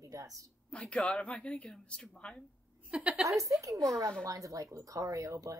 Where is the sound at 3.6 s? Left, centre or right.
Right.